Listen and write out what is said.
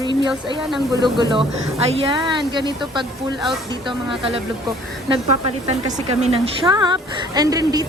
Greenhills. Ayan, ang gulo-gulo. Ayan, ganito pag pull out dito, mga kalablab ko. Nagpapalitan kasi kami ng shop. And then dito